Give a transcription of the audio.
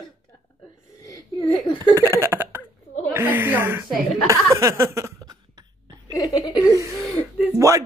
You look like Beyonce. What?